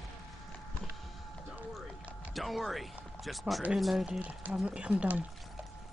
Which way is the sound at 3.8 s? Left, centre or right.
Centre.